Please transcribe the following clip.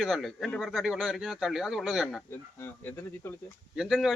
തള്ളി എന്റെ പുറത്ത് അടി ഉള്ളതായിരിക്കും, ഞാൻ തള്ളി, അത് ഉള്ളത് തന്നെ. എന്തിനു ചീത്ത വിളിച്ചേ? എന്തെന്ന്?